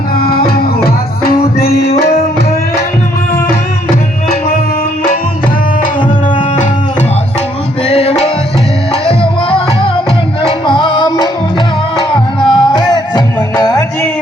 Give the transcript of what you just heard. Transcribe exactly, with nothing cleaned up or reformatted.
વાસુદેવ મનમાં મનમાં મુંજાણા. વાસુદેવ એવા મનમાં મુજાણા. જમનાજી.